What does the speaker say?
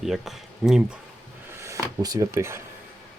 Як німб у святих.